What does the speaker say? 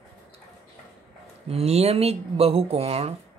નિયમિત બહુકોણ.